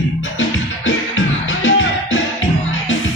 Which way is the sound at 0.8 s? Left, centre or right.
Left.